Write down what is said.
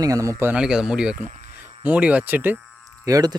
நீங்கள் அந்த 30 நாளைக்கு அதை மூடி வைக்கணும். மூடி வச்சுட்டு எடுத்து.